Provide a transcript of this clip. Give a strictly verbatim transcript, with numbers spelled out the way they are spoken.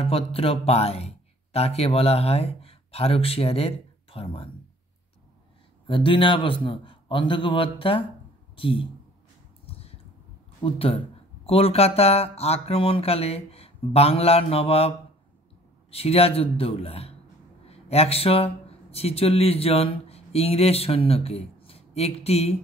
ছাড়পত্র পায় তাকে বলা হয় ফারুকশিয়ারের ফরমান। দুই নম্বর প্রশ্ন, অন্ধকূপ হত্যা কি? উত্তর, কলকাতা আক্রমণকালে বাংলার নবাব সিরাজউদ্দৌলা একশো ছিচল্লিশ জন ইংরেজ সৈন্যকে একটি।